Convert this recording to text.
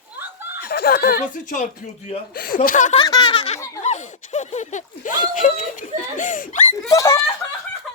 Kafası çarpıyordu ya. Kafası çarpıyordu.